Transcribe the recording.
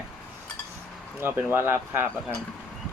ก็เป็นว่าราบคาบแล้วกัน